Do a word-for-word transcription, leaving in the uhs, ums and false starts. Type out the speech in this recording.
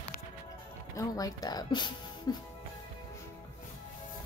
I don't like that.